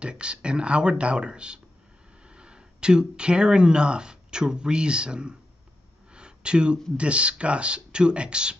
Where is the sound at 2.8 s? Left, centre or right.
Centre.